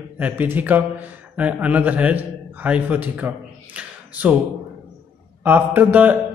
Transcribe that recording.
epitheca and another has hypotheca. So after the